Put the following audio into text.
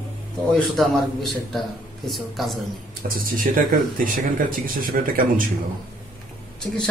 তো ওই ওষুধে আমার বেশি একটা কিছু কাজ হয়নি। আচ্ছা, সেখানকার চিকিৎসা সেবাটা কেমন ছিল? চিকিৎসা।